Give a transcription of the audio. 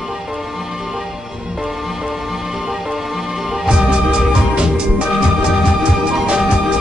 (no speech)